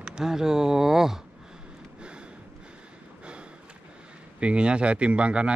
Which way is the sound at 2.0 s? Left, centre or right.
Centre.